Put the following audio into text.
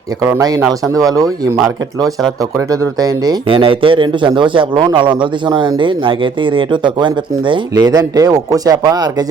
ఇక్కడ ఉన్న ఈ నల్ల సందువాలు ఈ మార్కెట్ లో చాలా తక్కువ రేట్లో దొరుకుతాయండి. నేనైతే 2 సందువ చేపలు 400 తీసుకున్నానండి. నాకైతే ఈ రేటు తక్కువ అనిపిస్తుంది. లేదంటే ఒక్కో చేప అర కేజీ.